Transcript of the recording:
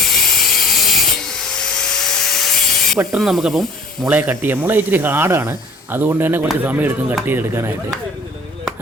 പെട്ടെന്ന് നമുക്കപ്പം മുളയെ കട്ട് ചെയ്യാം. മുള ഇച്ചിരി ഹാർഡാണ്, അതുകൊണ്ട് തന്നെ കുറച്ച് സമയമെടുക്കും കട്ട് ചെയ്തെടുക്കാനായിട്ട്.